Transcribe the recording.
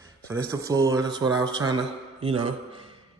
So that's the floor. That's what I was trying to, you know,